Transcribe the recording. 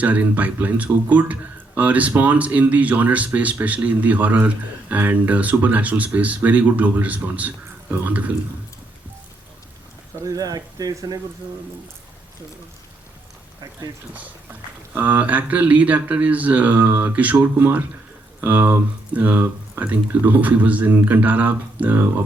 Are in pipeline. So good response in the genre space, especially in the horror and supernatural space. Very good global response on the film. Sir, ഇതിലെ ആക്ടേഴ്സിനെ കുറിച്ച് actors. Lead actor is Kishore Kumar. I think you know he was in Kantara.